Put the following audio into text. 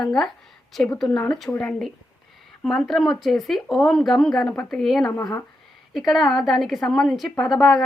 చెబుతున్నాను చూడండి. మంత్రం వచ్చేసి ఓం గం గణపతయే నమః. ఇక్కడ దానికి సంబంధించి పదభాగా.